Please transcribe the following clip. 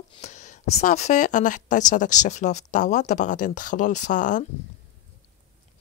صافي أنا حطيت هذاك الشيفلور في الطاوه، دابا غادي ندخلو للفران.